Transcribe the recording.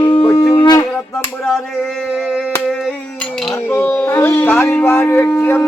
കൊച്ചു തമ്പുരാനേ, കാവിൽ വാഴ.